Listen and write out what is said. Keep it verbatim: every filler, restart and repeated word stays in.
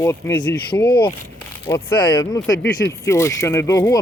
От не зійшло. Оце, ну, це більшість всього, що не догон.